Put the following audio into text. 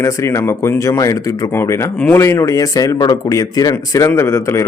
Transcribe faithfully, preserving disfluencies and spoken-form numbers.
தினசரி நம்ம கொஞ்சமாக எடுத்துக்கிட்டு இருக்கோம் அப்படின்னா மூளையினுடைய செயல்படக்கூடிய திறன் சிறந்த விதத்தில்.